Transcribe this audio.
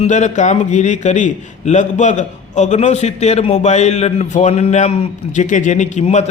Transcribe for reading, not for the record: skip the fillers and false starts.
સુંદર કામગીરી કરી લગભગ 69 મોબાઈલ ફોનના જે કે જેની કિંમત.